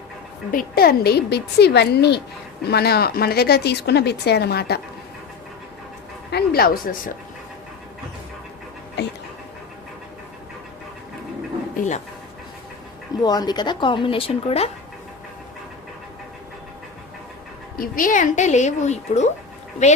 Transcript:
Bit అండి, bits ఇవన్నీ మన దగ్గర తీసుకున్న బిట్సే అనమాట. అండ్ బ్లౌజెస్ ఇలా బాగుంది కదా కాంబినేషన్ కూడా. ఇవే అంటే లేవు ఇప్పుడు. వేరే.